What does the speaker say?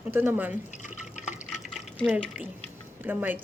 Ito naman, milk tea na may